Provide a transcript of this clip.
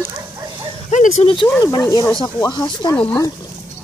Ay, nagsunod-sunod ba ning iro sa kuha? Hasta naman.